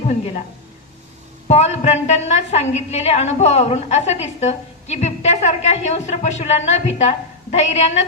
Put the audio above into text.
निघून गेला. पॉल ब्रंटननं सांगितलेल्या अनुभवावरून असं दिसतं की बिबट्यासारख्या हिंस्र पशुला न भीता धैर्यानं.